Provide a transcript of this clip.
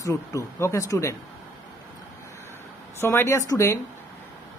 Root 2. Okay student. So my dear student,